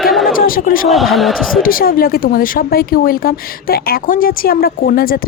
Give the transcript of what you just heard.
কেমন আছো? আশা করি সবাই ভালো আছো। সুইটি শাহ ব্লগে তোমাদের সবাইকে welcome. তো এখন যাচ্ছি আমরা কন্যাযাত্রা।